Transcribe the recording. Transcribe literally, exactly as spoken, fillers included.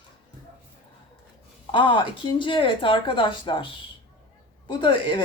Aa, ikinci evet arkadaşlar. Bu da evet.